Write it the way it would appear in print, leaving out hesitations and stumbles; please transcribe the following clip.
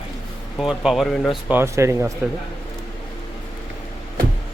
Four power windows, power steering వస్తుంది.